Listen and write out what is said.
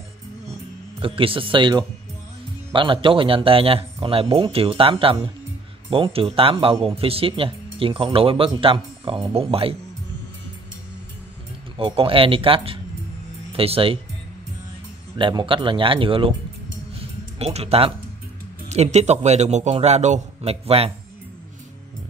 Cực kỳ sexy luôn. Bán là chốt thì nhanh tay nha. Con này 4.800.000 nha. 4.800.000 bao gồm phí ship nha. Chuyển khoản đủ em bớt 100, còn 47. Một con Enicat Thụy Sĩ, đẹp một cách là nhã nhựa luôn. 4.800.000. Em tiếp tục về được một con Rado mạch vàng.